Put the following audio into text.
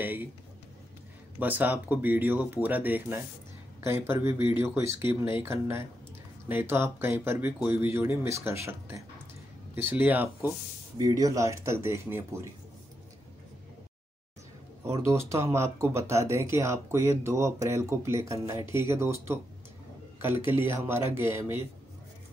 जाएगी। बस आपको वीडियो को पूरा देखना है, कहीं पर भी वीडियो को स्किप नहीं करना है, नहीं तो आप कहीं पर भी कोई भी जोड़ी मिस कर सकते हैं। इसलिए आपको वीडियो लास्ट तक देखनी है पूरी। और दोस्तों हम आपको बता दें कि आपको ये 2 अप्रैल को प्ले करना है, ठीक है दोस्तों। कल के लिए हमारा गेम है ये।